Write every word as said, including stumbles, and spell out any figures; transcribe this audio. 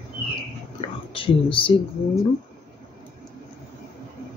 Prontinho, seguro.